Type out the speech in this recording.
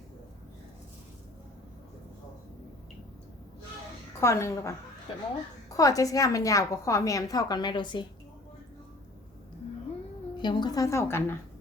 ข้อหนึ่งหรือเปล่า Bit more. ข้อเจสสิก้ามันยาวกว่าข้อแม่มันเท่ากันไหมดูสิเดี๋ยวมันก็เท่าๆกันนะ